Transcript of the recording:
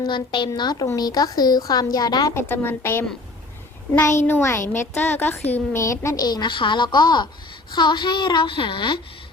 ำนวนเต็มเนาะตรงนี้ก็คือความยาวด้านเป็นจำนวนเต็ม ในหน่วย meter ก็คือเมตรนั่นเองนะคะ แล้วก็เขาให้เราหา